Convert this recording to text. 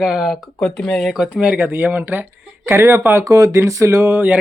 కొత్తిమీర కదా ఏమంటారు, కరివేపాకు, దినుసులు,